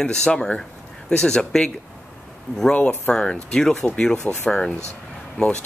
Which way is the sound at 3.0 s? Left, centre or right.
Centre.